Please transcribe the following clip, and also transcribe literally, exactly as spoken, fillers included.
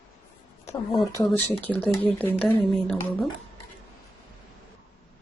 Tam ortalı şekilde girdiğinden emin olalım.